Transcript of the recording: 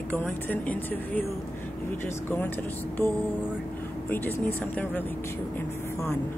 Going to an interview, if you just go into the store, or you just need something really cute and fun.